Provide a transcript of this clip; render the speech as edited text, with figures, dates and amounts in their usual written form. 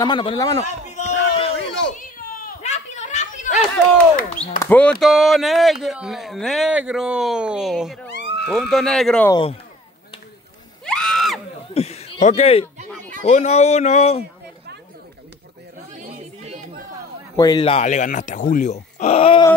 La mano, poné la mano. ¡Rápido, rápido! ¡Eso! Punto negro. Punto negro. Ok. 1-1. Pues le ganaste a Julio.